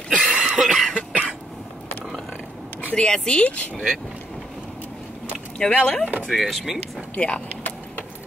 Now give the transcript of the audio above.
Amai. Is jij ziek? Nee. Jawel, hè? Is jij geschminkt? Ja.